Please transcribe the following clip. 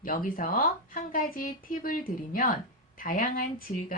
여기서 한 가지 팁을 드리면 다양한 질감.